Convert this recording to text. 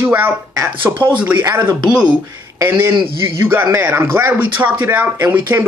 You out supposedly out of the blue, and then you got mad. I'm glad we talked it out and we came to